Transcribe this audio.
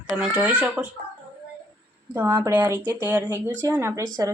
તમે જોઈ શકો છો. તો આપણે આ રીતે તૈયાર થઈ ગયું છે અને આપણે સરસ.